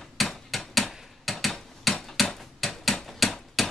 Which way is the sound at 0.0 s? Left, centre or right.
Centre.